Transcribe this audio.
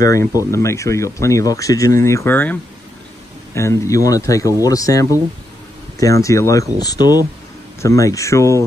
Very important to make sure you've got plenty of oxygen in the aquarium, and you want to take a water sample down to your local store to make sure.